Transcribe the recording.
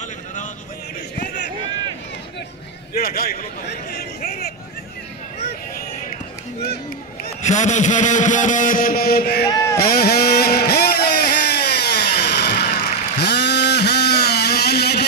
शाबाश शाबाश शाबाश।